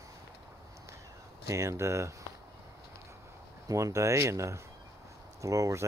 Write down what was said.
And one day, and the Lord was